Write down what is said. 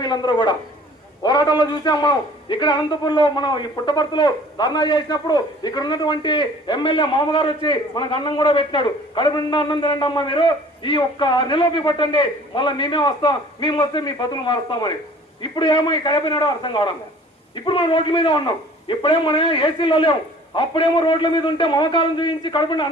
వీళ్ళందరూ కూడా పోరాటంలో చూసాం మనం. ఇక్కడ అనంతపురంలో మనం ఈ పుట్టపర్తిలో ధర్నా చేసినప్పుడు ఇక్కడ ఉన్నటువంటి ఎమ్మెల్యే మామగారు వచ్చి మనకు అన్నం కూడా పెట్టినాడు. కడుపు నిండా అన్నం తినండి అమ్మా, మీరు ఈ ఒక్క 6 నెలలు పట్టండి, మళ్ళీ మేమే వస్తాం, మేము వస్తే మీ బతులు మారుస్తామని. ఇప్పుడు ఏమో ఇక్కడ అయిపోయినాడో అర్థం కావడం లేదు. ఇప్పుడు మనం రోడ్ల మీద ఉన్నాం. ఇప్పుడేమో మనం ఏసీలో లేము. అప్పుడేమో రోడ్ల మీద ఉంటే మమకారం చూపించి కడుపు నిండా.